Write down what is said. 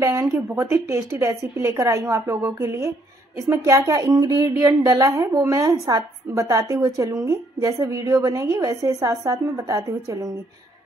बैंगन की बहुत ही टेस्टी रेसिपी लेकर आई हूँ आप लोगों के लिए। इसमें क्या क्या इंग्रेडिएंट डला है वो मैं साथ बताते हुए चलूंगी, जैसे वीडियो बनेगी वैसे साथ साथ में बताते हुए चलूंगी।